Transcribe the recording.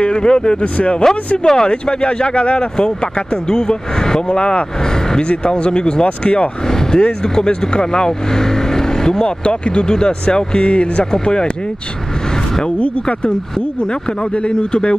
Meu Deus do céu. Vamos embora, a gente vai viajar, galera. Vamos pra Catanduva. Vamos lá visitar uns amigos nossos que, ó, desde o começo do canal do Motoque do Dudacel, que eles acompanham a gente. É o Hugo Catanduva, Hugo, né? O canal dele aí no YouTube é